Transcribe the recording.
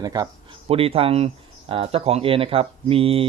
นะครับพอดีทางเจ้าของเองนะครับมี